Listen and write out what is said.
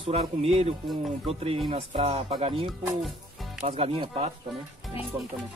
Misturaram com milho, com proteínas para galinha e para as galinhas, pato também. Eles comem também.